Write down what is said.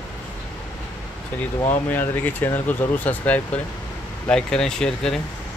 चलिए दुआओं में याद रखिए, चैनल को ज़रूर सब्सक्राइब करें, लाइक करें, शेयर करें।